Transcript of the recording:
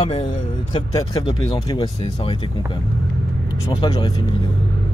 Mais trêve de plaisanterie, ouais, ça aurait été con quand même. Je pense pas que j'aurais fait une vidéo.